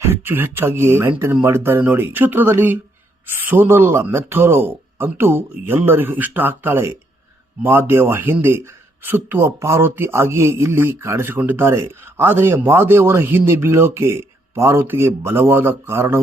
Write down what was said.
ಹೆಚ್ಚು ಹೆಚ್ಚಾಗಿಯೇ ಮೇಂಟೈನ್ ಮಾಡಿದ್ದಾರೆ ನೋಡಿ. ಚಿತ್ರದಲ್ಲಿ ಸೋನಲ್ ಮೆಥೋರೋ ಅಂತೂ ಎಲ್ಲರಿಗೂ ಇಷ್ಟ ಆಗ್ತಾಳೆ. ಮಾದೇವ ಹಿಂದೆ ಸುತ್ತುವ ಪಾರ್ವತಿ ಆಗಿಯೇ ಇಲ್ಲಿ ಕಾಣಿಸಿಕೊಂಡಿದ್ದಾರೆ. ಆದರೆ ಮಾದೇವನ ಹಿಂದೆ ಬೀಳೋಕೆ ಪಾರ್ವತಿಗೆ ಬಲವಾದ ಕಾರಣ.